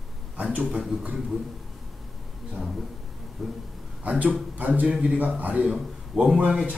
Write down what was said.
안쪽 반, 이거 그림 보여? 잘 안 보여? 보여? 안쪽 반지름 길이가 R이에요. 원 모양의.